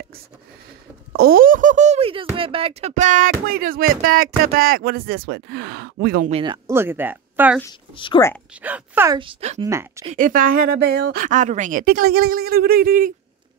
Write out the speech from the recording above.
Oh, we just went back to back. We just went back to back. What is this one? We gonna win it. Look at that. First scratch. First match. If I had a bell, I'd ring it.